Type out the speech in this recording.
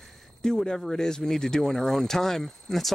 do whatever it is we need to do in our own time. And that's